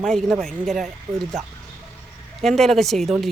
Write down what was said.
ഇരിക്കുന്ന ഭയങ്കര ഒരിതാണ്, എന്തെങ്കിലുമൊക്കെ ചെയ്തുകൊണ്ടിരിക്കും.